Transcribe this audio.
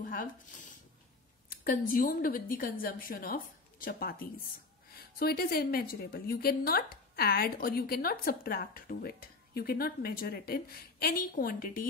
Have consumed with the consumption of chapattis. So it is immeasurable. You cannot add or you cannot subtract to it. You cannot measure it in any quantity.